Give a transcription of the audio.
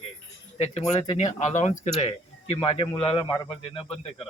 त्याच्यामुळे त्यांनी अलाउन्स केलं आहे की माझ्या मुलाला मार्बल देणं बंद करा.